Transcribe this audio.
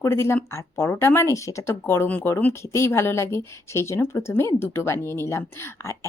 করে দিলাম। আর পরোটা মানে সেটা তো গরম গরম খেতেই ভালো লাগে, সেই জন্য প্রথমে দুটো বানিয়ে নিলাম। আর